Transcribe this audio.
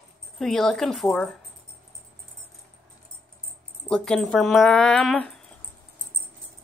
Who you looking for? Looking for Mom?